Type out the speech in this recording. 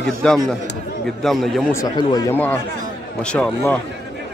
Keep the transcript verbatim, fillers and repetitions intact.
قدامنا قدامنا جاموسة حلوة يا جماعة ما شاء الله.